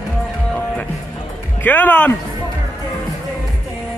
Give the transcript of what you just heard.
Come on!